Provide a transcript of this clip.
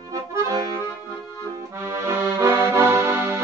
(no speech)